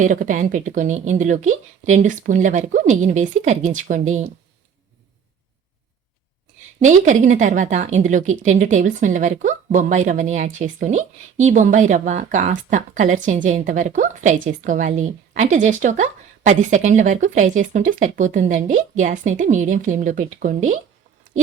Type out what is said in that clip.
వేరొక ప్యాన్ పెట్టుకొని ఇందులోకి 2 స్పూన్ల వరకు నెయ్యిని వేసి కరిగించుకోండి. నెయ్యి కరిగిన తర్వాత ఇందులోకి 2 టేబుల్ స్పూన్ల వరకు బొంబాయి రవ్వని యాడ్ చేసుకుని ఈ బొంబాయి రవ్వ కాస్త కలర్ చేంజ్ అయ్యేంత వరకు ఫ్రై చేసుకోవాలి. అంటే జస్ట్ ఒక 10 సెకండ్ల వరకు ఫ్రై చేసుకుంటే సరిపోతుందండి. గ్యాస్ని అయితే మీడియం ఫ్లేమ్లో పెట్టుకోండి.